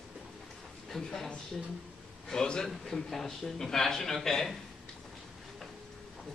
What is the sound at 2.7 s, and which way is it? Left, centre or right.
A man's voice, centre.